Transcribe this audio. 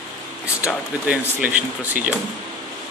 Start with the installation procedure.